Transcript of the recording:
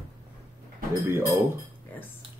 They be old? Yes.